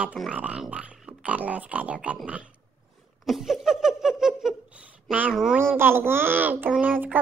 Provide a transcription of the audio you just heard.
तुम्हारा अंडा, अब कर लो इसका जो करना है। मैं हूँ इंटेलिजेंट, तूने उसको।